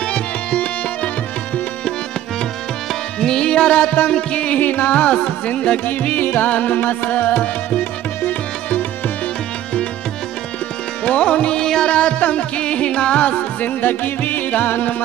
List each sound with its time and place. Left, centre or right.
0.0 s tabla: left
3.2 s music: centre
4.6 s music: left
4.9 s music: left
6.4 s music: left
6.8 s music: left
11.1 s music: left
11.6 s music: centre
11.9 s music: left
13.7 s music: left